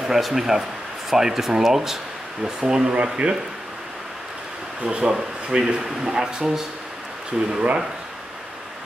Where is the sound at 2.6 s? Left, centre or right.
Right.